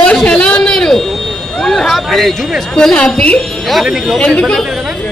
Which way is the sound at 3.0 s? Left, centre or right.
Centre.